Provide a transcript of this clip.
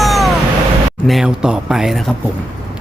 แนวต่อไปนะครับผม